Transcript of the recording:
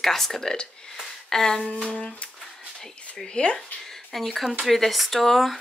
Gas cupboard. Take you through here, and you come through this door.